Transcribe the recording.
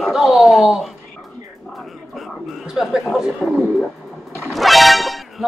No! Aspetta, aspetta, forse. No.